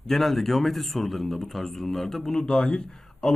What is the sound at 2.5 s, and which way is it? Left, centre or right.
Speech, left.